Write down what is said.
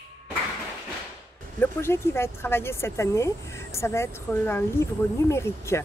Le projet qui va être travaillé cette année, ça va être un livre numérique.